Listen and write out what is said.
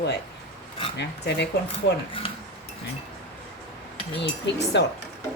ด้วย นะจะได้ข้นๆ นะ มีพริกสด